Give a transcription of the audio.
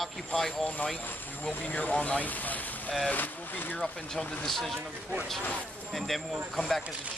Occupy all night. We will be here all night. We will be here up until the decision of the courts. And then we'll come back as a